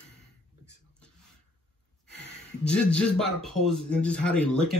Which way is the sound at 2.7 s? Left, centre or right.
Centre.